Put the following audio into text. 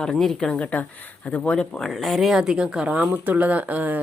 അറിഞ്ഞിരിക്കണം കേട്ടോ. അതുപോലെ വളരെയധികം കറാമത്തുള്ള.